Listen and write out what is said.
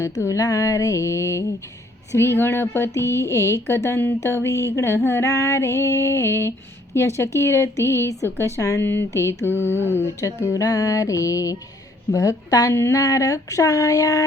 तुला रे. श्री गणपती एकदंत विघ्नहरा रे, यशकीर्ती सुखशांती तू चतुरा रे. भक्तांना रक्षाया.